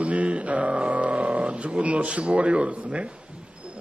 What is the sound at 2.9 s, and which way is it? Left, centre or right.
Speech, right.